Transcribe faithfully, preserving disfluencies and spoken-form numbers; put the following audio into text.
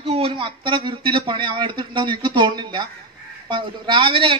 പോലും അത്ര വൃത്തിയിൽ പണി അവൻ എടുത്തിട്ടുണ്ടോന്ന് എനിക്ക് തോന്നുന്നില്ല. രാവിലെ.